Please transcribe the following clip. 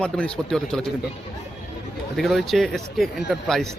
মাধ্যমে নিষ্পত্তি হতে চলেছে কিন্তু। এদিকে রয়েছে এসকে এন্টারপ্রাইজ।